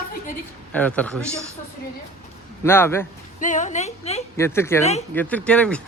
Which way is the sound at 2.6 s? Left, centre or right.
Centre.